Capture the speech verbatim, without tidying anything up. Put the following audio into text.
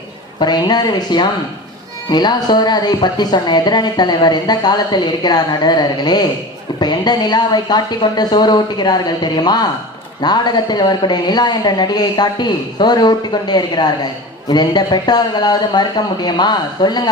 அப்புறம் இன்னொரு விஷயம், நிலா சோறு அதை பத்தி சொன்ன எதிரணி தலைவர் எந்த காலத்தில் இருக்கிறார் நடுவர்களே? இப்ப எந்த நிலாவை காட்டி கொண்டு சோறு ஊட்டுகிறார்கள் தெரியுமா? நாடகத்தில் வரக்கூடிய நிலா என்ற நடிகையை காட்டி சோறு ஊட்டி கொண்டே இருக்கிறார்கள். இது எந்த பெற்றோர்களாவது மறுக்க முடியுமா? சொல்லுங்க.